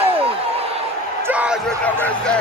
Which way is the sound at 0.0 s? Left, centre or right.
Centre.